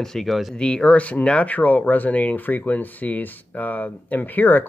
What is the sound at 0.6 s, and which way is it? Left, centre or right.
Speech, centre.